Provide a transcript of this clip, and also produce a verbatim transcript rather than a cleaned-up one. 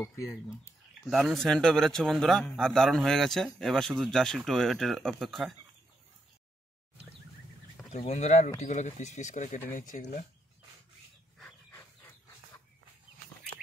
একদম দারুণ সেন্টও বেরোচ্ছে বন্ধুরা, আর দারুণ হয়ে গেছে। এবার শুধু জাস্ট একটু ওয়েটের অপেক্ষা। তো বন্ধুরা রুটিগুলোকে পিস পিস করে কেটে নিচ্ছে এগুলো।